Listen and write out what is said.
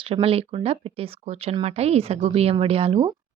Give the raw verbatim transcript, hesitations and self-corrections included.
శ్రమ లేకుండా పెట్టేసుకోవచ్చు అనమాట ఈ సగ్గుబియ్యం వడియాలు.